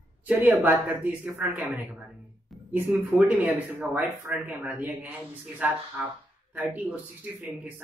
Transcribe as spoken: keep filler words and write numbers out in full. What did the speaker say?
चलिए अब बात करते हैं इसके फ्रंट कैमरे के बारे में। इसमें फोर्टी मेगापिक्सल का wide front camera दिया गया है, जिसके साथ आप थर्टी और सिक्सटी फ्रेम के साथ।